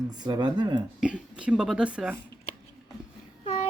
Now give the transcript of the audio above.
Sıra bende mi? Şimdi babada sıra.